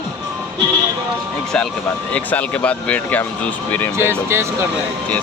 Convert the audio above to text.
एक साल के बाद बैठ के हम जूस पी रहे हैं। चेस कर रहे हैं।